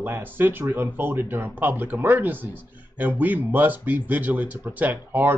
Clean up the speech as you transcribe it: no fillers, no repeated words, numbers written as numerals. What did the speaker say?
Last century unfolded during public emergencies, and we must be vigilant to protect hard.